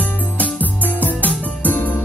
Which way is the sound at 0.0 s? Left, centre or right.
Left.